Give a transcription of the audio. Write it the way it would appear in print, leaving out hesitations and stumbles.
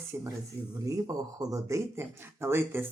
7 разів вліво, охолодити, налийте.